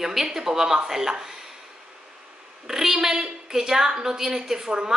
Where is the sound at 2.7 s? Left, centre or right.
Centre.